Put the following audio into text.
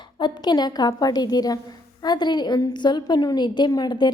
ಅದಕ್ಕೆನ ಕಾಪಾಡಿದ್ದೀರಾ. ಆದರೆ ಒಂದು ಸ್ವಲ್ಪನೂ ನಿದ್ದೆ ಮಾಡದೆ.